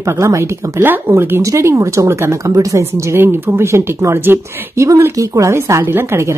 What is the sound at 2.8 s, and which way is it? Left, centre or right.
A woman's voice, right.